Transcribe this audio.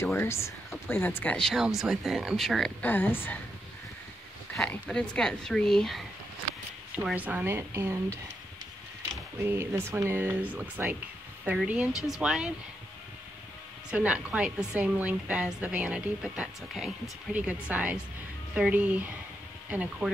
Doors. Hopefully that's got shelves with it. I'm sure it does. Okay, but it's got three doors on it, and this one is, looks like 30 inches wide. So not quite the same length as the vanity, but that's okay. It's a pretty good size. 30 1/4.